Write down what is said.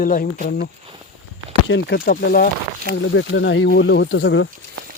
आहे मित्रांनो. शेणखत आपल्याला चांगलं भेटलं नाही, ओलं होतं सगळं.